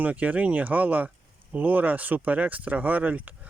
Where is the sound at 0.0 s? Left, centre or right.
Right.